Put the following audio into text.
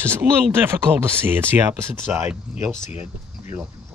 It's a little difficult to see. It's the opposite side. You'll see it if you're looking for it.